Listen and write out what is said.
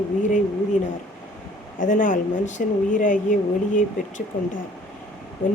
உயிரை ஊதினார். அதனால் மனுஷன் உயிராகிய ஒளியைப் பெற்றுக் கொண்டான்.